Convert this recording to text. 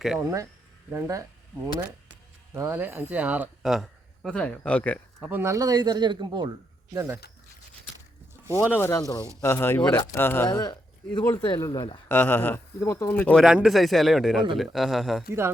1, 2, 3, 4, 5, 6. മനസ്സിലായോ? ഓക്കെ. അപ്പോൾ നല്ല തൈ തിരഞ്ഞെടുക്കുമ്പോൾ ഇതല്ലേ ഓല വരാൻ തുടങ്ങും. ഇവിടെ. അതായത് ഇതുപോലത്തെ അല്ലല്ലോ ഇല. ഇത് മൊത്തം ഒന്ന് രണ്ട് സൈസ് ഇലയുണ്ട് ഇതിനകത്തിൽ. ഇതാണ്.